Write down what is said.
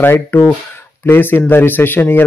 Tried to place in the recession year.